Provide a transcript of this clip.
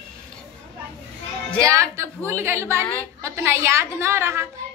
जब तो भूल गइल बानी, उतना याद न रहा।